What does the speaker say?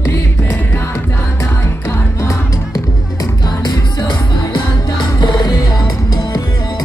Liberata dal karma, Calypso bailanta marea, marea.